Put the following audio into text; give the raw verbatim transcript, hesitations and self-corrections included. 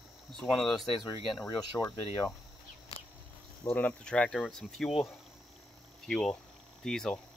This is one of those days where you're getting a real short video. Loading up the tractor with some fuel, fuel, diesel.